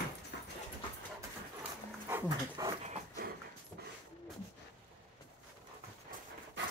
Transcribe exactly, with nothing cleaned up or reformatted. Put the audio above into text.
Вот.